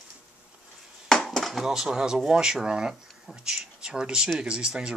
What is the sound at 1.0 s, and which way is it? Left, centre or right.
Chop, centre.